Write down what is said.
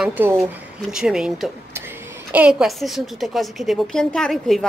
Tanto il cemento. E queste sono tutte cose che devo piantare in quei